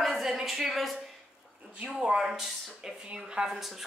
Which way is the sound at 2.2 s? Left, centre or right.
Centre.